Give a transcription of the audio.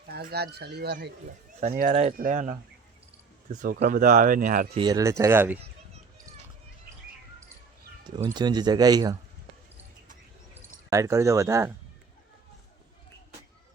આજ શનિવાર એટલે. શનિવારે એટલે હે ને તો છોકરા બધા આવે ને હારથી એટલે ચગાવી. ઊંચી ઊંચી ચગાવી. હા, લાઈટ કરી દો વધારે.